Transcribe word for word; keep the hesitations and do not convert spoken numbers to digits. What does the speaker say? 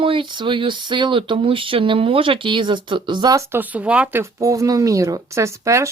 Свою силу, тому що не можуть її застосувати в повну міру. Це з першого.